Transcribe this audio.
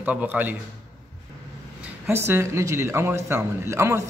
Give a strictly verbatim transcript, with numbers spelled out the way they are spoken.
نطبق عليه. هسه نجي للأمر الثامن. الأمر.